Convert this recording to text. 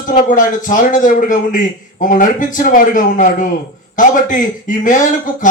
కూడా ఆయన చాలిన దేవుడిగా ఉండి మమ్మల్ని నడిపించిన వాడుగా ఉన్నాడు. కాబట్టి ఈ మేలుకు.